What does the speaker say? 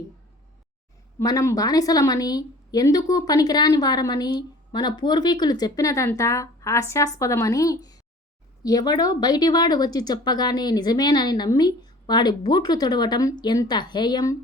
మనం బానిసలమని, ఎందుకూ పనికిరాని వారమని మన పూర్వీకులు చెప్పినదంతా హాస్యాస్పదమని ఎవడో బయటివాడు వచ్చి చెప్పగానే నిజమేనని నమ్మి వాడి బూట్లు తుడవటం ఎంత హేయం!